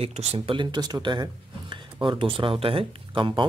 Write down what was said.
एक तो simple interest होता है और दूसरा होता है कंपाउंड।